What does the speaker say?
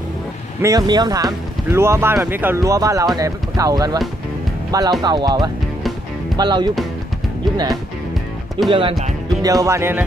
มีคำถามรั้วบ้านแบบนี้กับรั้วบ้านเราอันไหนเก่ากันวะ บ้านเราเก่ากว่าวะ บ้านเรายุคไหน ยุคเดียวกันยุคเดียวกับบ้านนี้นะ